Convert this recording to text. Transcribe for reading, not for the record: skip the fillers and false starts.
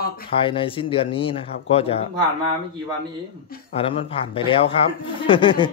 ภายในสิ้นเดือนนี้นะครับ ก็จะ เพิ่งผ่านมาไม่กี่วันนี้เอง อันนั้นมันผ่านไปแล้วครับ